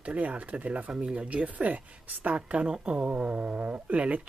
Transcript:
Le altre della famiglia GFE staccano l'elettronico.